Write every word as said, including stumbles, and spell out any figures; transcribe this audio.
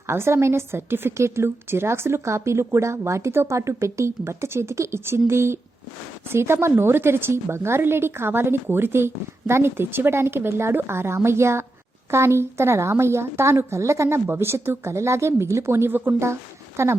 అవసరమైన సర్టిఫికేట్లు, జిరాక్సులు, కాపీలు కూడా వాటితో పాటు పెట్టి భర్త చేతికి ఇచ్చింది. సీతమ్మ నోరు తెరిచి బంగారు లేడీ కావాలని కోరితే దాన్ని తెచ్చివ్వడానికి వెళ్ళాడు ఆ రామయ్య. కాని తన రామయ్య తాను కలలకన్న భవిష్యత్తు కలలాగే మిగిలిపోనివ్వకుండా తన